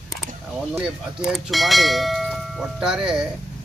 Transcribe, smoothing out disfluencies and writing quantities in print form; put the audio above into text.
ಒಂದು ಅತಿ ಹೆಚ್ಚು ಮಾಡಿ ಒಟ್ಟಾರೆ.